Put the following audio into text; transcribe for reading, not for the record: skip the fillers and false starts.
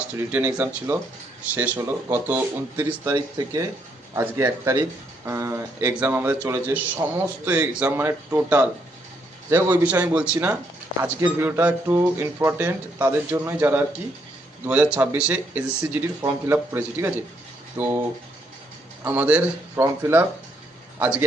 Written exam ছিল, শেষ হলো গত 29 তারিখ থেকে আজকে 1 তারিখ এক্সাম আমাদের চলেছে। সমস্ত এক্সাম মানে টোটাল, যাই হোক ওই বিষয়ে আমি বলছি না। আজকের ভিডিওটা একটু ইম্পর্টেন্ট তাদের জন্যই যারা আর কি 2026-এ এসএসসি জিডির form fill up করেছে, ঠিক আছে? তো আমাদের form fill up আজকে।